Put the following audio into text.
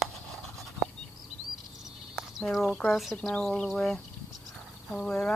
They're all grouted now all the way around.